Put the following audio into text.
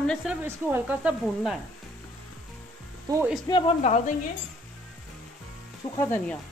हमने सिर्फ इसको हल्का सा भूनना है। तो इसमें अब हम डाल देंगे सूखा धनिया।